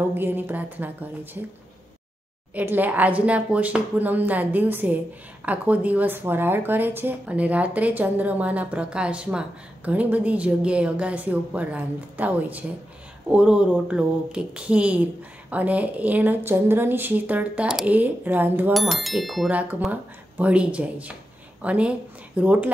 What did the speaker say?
આરોગ્યની પ્રાર્થના કરે છે. એટલે આજના પોષી પૂનમના દિવસે આખો દિવસ ફરાળ કરે છે અને રાત્રે ચંદ્રમાના પ્રકાશમાં ઘણી બધી જગ્યાએ અગાસી ઉપર રાંધતા હોય છે. ઓરો રોટલો કે ખીર, અને એના ચંદ્રની શીતળતા એ રાંધવામાં, એ ખોરાકમાં ભળી જાય છે અને રોટલા.